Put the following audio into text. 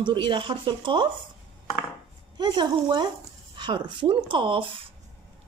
انظر إلى حرف القاف، هذا هو حرف القاف.